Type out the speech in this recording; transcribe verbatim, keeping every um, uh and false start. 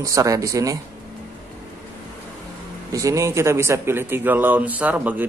Launcher ya di sini. Di sini kita bisa pilih tiga launcher bagi.